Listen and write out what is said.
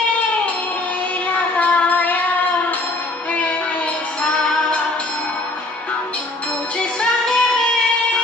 लगाया ऐसा तुझ संग।